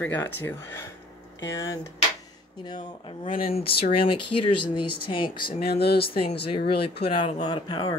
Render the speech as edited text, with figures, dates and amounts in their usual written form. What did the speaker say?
Forgot to. And, you know, I'm running ceramic heaters in these tanks, and man, those things, they really put out a lot of power.